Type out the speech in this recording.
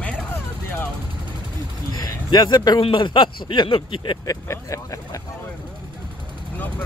Ya se pegó un madrazo, ya no quiere. No, pero.